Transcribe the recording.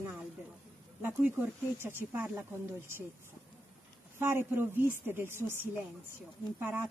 Un albero, la cui corteccia ci parla con dolcezza. Fare provviste del suo silenzio, imparato.